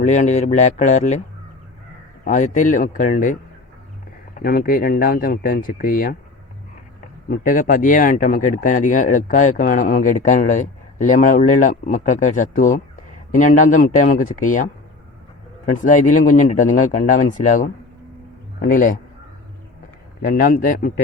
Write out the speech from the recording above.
ഉള്ളിൽ കണ്ടില്ലേ, ഒരു ബ്ലാക്ക് കളറിൽ ആദ്യത്തെ മക്കളുണ്ട്. നമുക്ക് രണ്ടാമത്തെ മുട്ട ഒന്ന് ചെക്ക് ചെയ്യാം. മുട്ടയൊക്കെ പതിയെ വേണം നമുക്ക് എടുക്കാൻ, അധികം എടുക്കാതൊക്കെ വേണം നമുക്ക് എടുക്കാനുള്ളത്, അല്ലെങ്കിൽ നമ്മളെ ഉള്ളിലുള്ള മക്കളൊക്കെ ചത്തുപോകും. പിന്നെ രണ്ടാമത്തെ മുട്ട നമുക്ക് ചെക്ക് ചെയ്യാം. ഫ്രണ്ട്സ്, ഇതാ ഇതിലും കുഞ്ഞുണ്ട് കേട്ടോ, നിങ്ങൾ കണ്ടാൽ മനസ്സിലാകും. കണ്ടില്ലേ രണ്ടാമത്തെ മുട്ട.